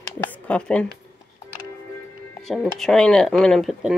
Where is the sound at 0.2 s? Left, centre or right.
Centre.